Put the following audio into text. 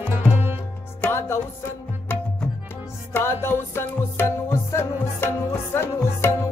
ستا د حسن، ستا د حسن، حسن، حسن، حسن، حسن، حسن.